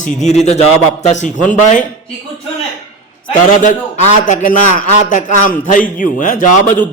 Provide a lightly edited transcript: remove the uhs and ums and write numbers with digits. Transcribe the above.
સીધી રીતે જવાબ આપતા શીખો ને ભાઈ. શીખું જ છું ને. તરત જ આ તક ના, આ તક આમ થઈ ગયું. હે, જવાબ જ.